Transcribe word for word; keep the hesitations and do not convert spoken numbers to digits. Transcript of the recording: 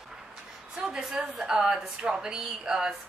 So this is uh, the strawberry uh,